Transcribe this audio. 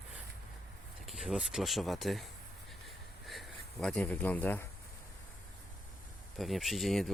Taki chrust kloszowaty. Ładnie wygląda. Pewnie przyjdzie niedługo.